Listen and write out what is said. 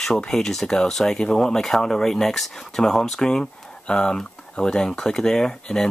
Actual pages to go. So like if I want my calendar right next to my home screen, I would then click there, and then